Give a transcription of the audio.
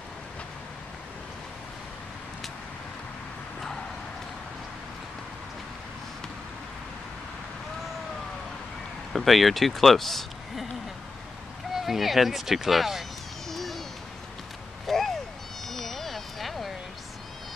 Pippa, you're too close. Your Come over here, head's too close. Yeah, flowers.